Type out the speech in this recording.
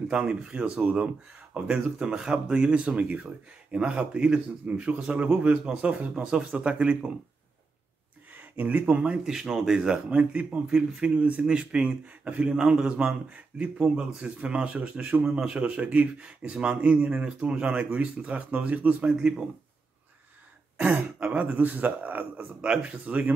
תניא בבחירת האדם, אויף דעם זאגט ער מכבדו יותר מגופו, און אחר פעולות נמשכות הלבבות, ביים סוף וועט ער טאקע ליב האבן. און ליב האבן מיינט נישט נאר די זאך, מיינט ליב האבן אפילו ווען ס'איז נישט פונקט, אפילו אין אנדערע זמנים, ליב האבן ווייל ס'איז פון מיין שורש נשמה, מיין שורש הגוף, און ס'איז מיין ענין און איך טאר נישט זיין א עגאיסט און טראכטן אויף זיך, דאס מיינט ליב האבן. אוודאי דאס איז אז דער אייבערשטער האט עס אזוי.